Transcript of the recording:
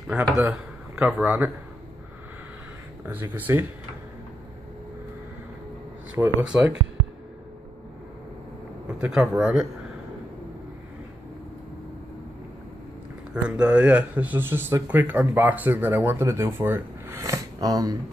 I have the cover on it, as you can see. That's what it looks like with the cover on it. And yeah, this is just a quick unboxing that I wanted to do for it.